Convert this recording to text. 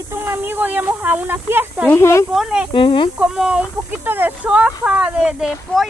Un amigo, digamos, a una fiesta y le pone como un poquito de sopa, de pollo.